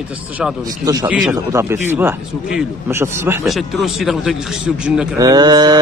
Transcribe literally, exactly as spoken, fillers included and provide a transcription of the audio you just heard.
ستة عشر دورو. ستة عشر وضربي الصباح. كيلو. ماشي الصباح. ماشي التروسي داك خصو جنة.